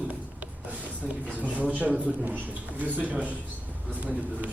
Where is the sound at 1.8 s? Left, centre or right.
Right.